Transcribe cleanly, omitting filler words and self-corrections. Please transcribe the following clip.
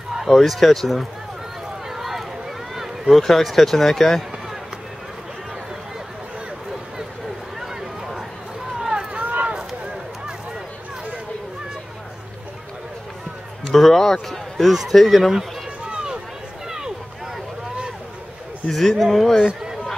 Oh, he's catching them. Wilcox catching that guy. Brock is taking him. He's eating them away.